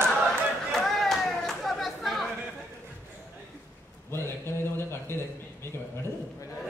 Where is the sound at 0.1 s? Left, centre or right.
Centre.